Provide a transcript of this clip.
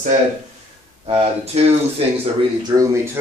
Said, the two things that really drew me to